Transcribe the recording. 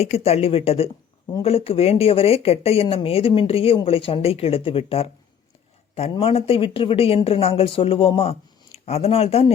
தள்ளிவிட்டது. உங்களுக்கு வேண்டியவரே கெட்ட எண்ணம் ஏதுமின்றியே உங்களை சண்டைக்கு இழுத்து விட்டார். தன்மானத்தை விற்றுவிடு என்று நாங்கள் சொல்லுவோமா? அதனால்தான்.